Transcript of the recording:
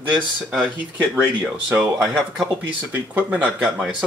This Heathkit radio. So I have a couple pieces of equipment. I've got my